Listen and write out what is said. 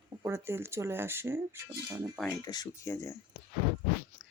উপরে তেল চলে আসে, সব ধরনের পানিটা শুকিয়ে যায়।